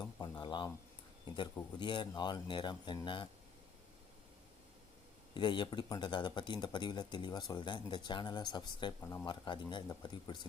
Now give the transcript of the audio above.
பண்ணலாம். இதற்கு உரிய நாள் நேரம் என்ன, இதை எப்படி பண்ணுறது, அதை பற்றி இந்த பதிவில் தெளிவாக சொல்கிறேன். இந்த சேனலை சப்ஸ்கிரைப் பண்ண மறக்காதீங்க. இந்த பதிவு பிடிச்சி.